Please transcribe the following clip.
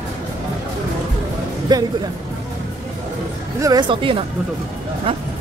Very good, yeah. Is it very salty or not? No salty. Huh?